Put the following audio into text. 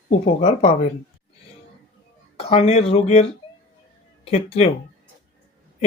উপকার পাবেন। কানের রোগের ক্ষেত্রেও।